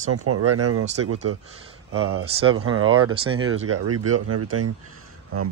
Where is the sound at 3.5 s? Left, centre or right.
Right.